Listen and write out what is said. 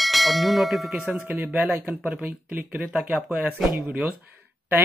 और new notifications के लिए बेल आइकन पर भी क्लिक करें ताकि आपको ऐसी ही वीडियोस टाइम।